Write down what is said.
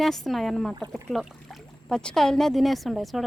తినేస్తున్నాయి అన్నమాట పిట్టలు, పచ్చికాయలనే తినేస్తుండే చూడండి.